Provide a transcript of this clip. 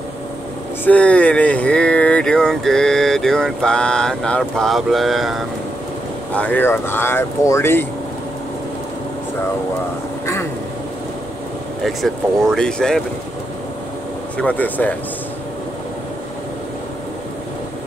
Sitting here doing good, doing fine, not a problem. Out here on the I-40. So, exit 47. See what this says.